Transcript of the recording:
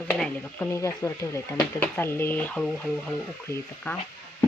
नाही बघ, कमी गॅसवर ठेवलं आहे, त्यामुळे त्याचं चालले हळूहळू हळू उकळीचं काम.